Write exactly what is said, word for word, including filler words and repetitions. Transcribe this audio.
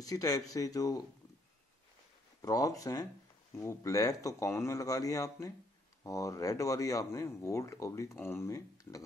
इसी टाइप से जो प्रॉब्स हैं वो ब्लैक तो कॉमन में लगा लिया आपने और रेड वाली आपने वोल्ट ओब्लिक ओम में लगा।